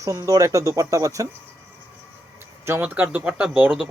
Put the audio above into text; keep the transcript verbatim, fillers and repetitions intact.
সুন্দর একটা দোপাট্টা পাচ্ছেন, চমৎকার দোপাট্টা, বড় দোপাট্টা।